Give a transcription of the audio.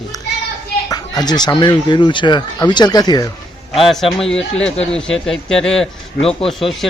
આજે સામે એવું કર્યું છે, આ વિચાર ક્યાંથી આવ્યો? આ સમય એટલે કર્યું છે કે અત્યારે લોકો સોશિયલ